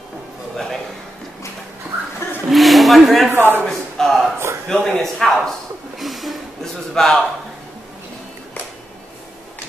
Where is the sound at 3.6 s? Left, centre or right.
Centre.